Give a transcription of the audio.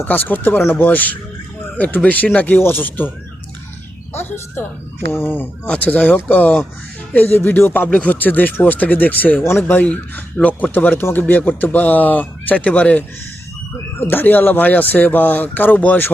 কাজ করতে পারে না, বয়স একটু বেশি নাকি অসুস্থ? অসুস্থ। ও আচ্ছা, যাই হোক, এই যে ভিডিও পাবলিক হচ্ছে, দেশ প্রবাস থেকে দেখছে, অনেক ভাই লক করতে পারে, তোমাকে বিয়ে করতে বা চাইতে পারে। দাঁড়িয়ালা ভাই আছে বা কারো বয়স।